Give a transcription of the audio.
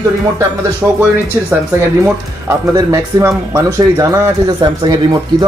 তো রিমোটটা আপনাদের শো করে নিচ্ছি। স্যামসাং এর রিমোট আপনাদের ম্যাক্সিমাম মানুষেরই জানা আছে যে স্যামসাং এর রিমোট কী।